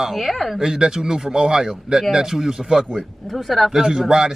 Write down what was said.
Yeah. And that you knew from Ohio. That you used to fuck with. Who said I fucked with? That you used to ride and